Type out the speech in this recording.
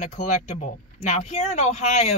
A collectible. Now here in Ohio,